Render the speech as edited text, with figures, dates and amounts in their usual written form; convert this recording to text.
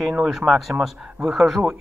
Einu iš Maximos, выхожу.